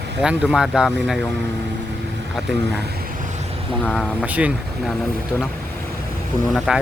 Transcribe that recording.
Ayan, dumadami na yung ating mga machine na nandito, no. Puno na tayo.